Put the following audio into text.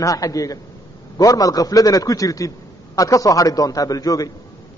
Minhaa xaggeega goormaad khafladanaad ku jirtid aad ka soo hadhi doontaa, bal joogay.